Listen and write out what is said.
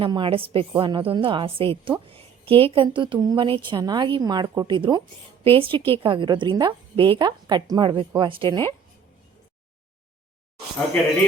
ಮಾಡಿಸ್ಬೇಕು ಅನ್ನೋದೊಂದು ಆಸೆ ಇತ್ತು. ಕೇಕ್ ಅಂತೂ ತುಂಬಾ ಚೆನ್ನಾಗಿ ಮಾಡಿಕೊಟ್ಟಿದ್ರು. ಪೇಸ್ಟ್ರಿ ಕೇಕ್ ಆಗಿರೋದ್ರಿಂದ ಬೇಗ ಕಟ್ ಮಾಡಬೇಕು ಅಷ್ಟೇ. Okay, ready.